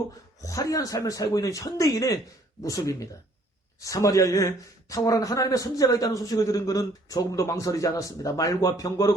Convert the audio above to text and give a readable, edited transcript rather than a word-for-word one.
화려한 삶을 살고 있는 현대인의 모습입니다. 사마리아에 탁월한 하나님의 선지자가 있다는 소식을 들은 그는 조금도 망설이지 않았습니다. 말과 병거로.